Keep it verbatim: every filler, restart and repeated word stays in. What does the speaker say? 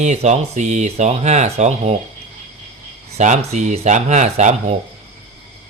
สองสี่ สองห้า สองหก สามสี่ สามห้า สามหก